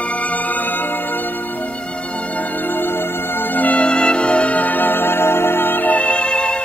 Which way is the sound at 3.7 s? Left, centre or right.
Centre.